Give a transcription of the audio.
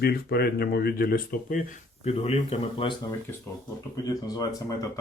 Біль в передньому відділі стопи під голівками плеснових кісток. В ортопедії називається.